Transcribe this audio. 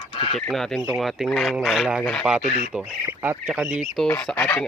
I-check natin tong ating mga alagang pato dito. At saka dito sa ating